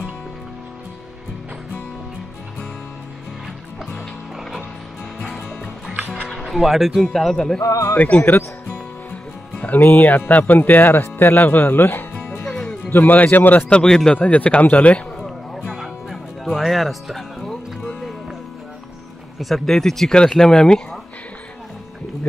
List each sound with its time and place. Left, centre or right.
5.9 s music: right
6.4 s speech: centre
7.6 s speech: left
9.1 s music: left
9.8 s speech: left
11.3 s speech: left
13.7 s speech: centre
14.1 s speech: left
15.1 s a sound: centre
16.5 s speech: centre
19.3 s speech: centre